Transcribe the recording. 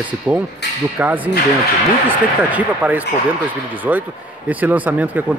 SCOM do Casa em Bento. Muita expectativa para a Expobento 2018, esse lançamento que aconteceu.